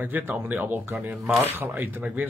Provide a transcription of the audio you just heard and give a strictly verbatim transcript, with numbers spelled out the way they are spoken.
Ek weet nou almal nie almal kan nie en my hart gaan uit en ek wens.